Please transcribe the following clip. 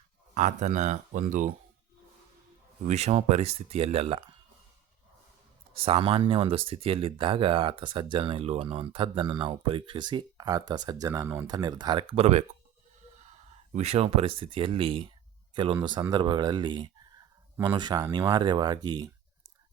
ಆತನ ಒಂದು ವಿಷಮ ಪರಿಸ್ಥಿತಿಯಲ್ಲಲ್ಲ, ಸಾಮಾನ್ಯ ಒಂದು ಸ್ಥಿತಿಯಲ್ಲಿದ್ದಾಗ ಆತ ಸಜ್ಜನ ಇಲ್ಲವೋ ಅನ್ನುವಂಥದ್ದನ್ನು ನಾವು ಪರೀಕ್ಷಿಸಿ ಆತ ಸಜ್ಜನ ಅನ್ನುವಂಥ ನಿರ್ಧಾರಕ್ಕೆ ಬರಬೇಕು. ವಿಷಮ ಪರಿಸ್ಥಿತಿಯಲ್ಲಿ ಕೆಲವೊಂದು ಸಂದರ್ಭಗಳಲ್ಲಿ ಮನುಷ್ಯ ಅನಿವಾರ್ಯವಾಗಿ.